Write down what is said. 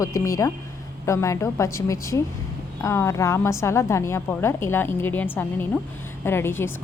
కొత్తిమీర, టొమాటో, పచ్చిమిర్చి, రా మసాలా, ధనియా పౌడర్, ఇలా ఇంగ్రీడియంట్స్ అన్నీ నేను రెడీ చేసుకున్నాను.